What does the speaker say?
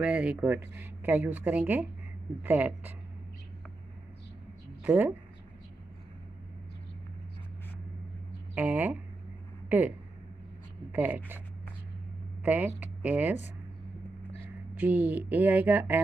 Very good. क्या use करेंगे? That, the, at, that, that is, जी ए आएगा।